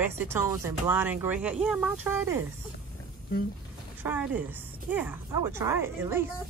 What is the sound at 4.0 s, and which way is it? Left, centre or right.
Speech, centre.